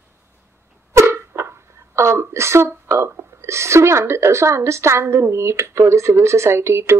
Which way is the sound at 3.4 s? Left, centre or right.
Right.